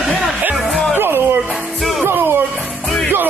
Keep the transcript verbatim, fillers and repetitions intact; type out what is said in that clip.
Go to work. Go to work. Go to